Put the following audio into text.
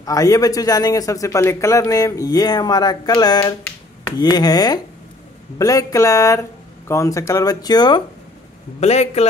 आइए बच्चों जानेंगे सबसे पहले कलर नेम। ये है हमारा कलर, ये है ब्लैक कलर। कौन सा कलर बच्चों? Black colour.